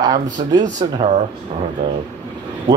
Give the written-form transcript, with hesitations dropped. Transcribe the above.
I'm seducing her. Oh, no.